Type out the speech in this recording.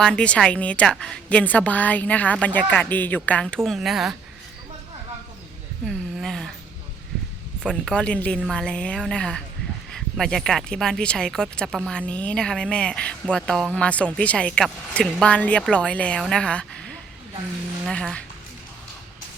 บ้านพี่ชัยนี้จะเย็นสบายนะคะ บรรยากาศดีอยู่กลางทุ่งนะคะ นะคะ ฝนก็ลินลินมาแล้วนะคะ บรรยากาศที่บ้านพี่ชัยก็จะประมาณนี้นะคะแม่แม่ๆบัวตองมาส่งพี่ชัยกลับถึงบ้านเรียบร้อยแล้วนะคะ นะคะ